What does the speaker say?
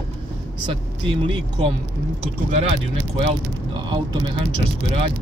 Sa tim likom kod koga radi u nekoj automehaničarskoj radnji.